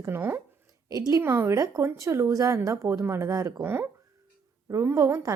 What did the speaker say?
இட்லி மாவை விட கொஞ்சம் லூஸாக இருந்தால் போதுமானதாக இருக்கும். ரொம்பவும்.